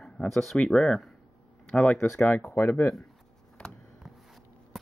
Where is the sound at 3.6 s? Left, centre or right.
Centre.